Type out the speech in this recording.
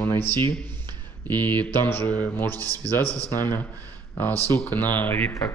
Найти. И там же можете связаться с нами. Ссылка на Авито.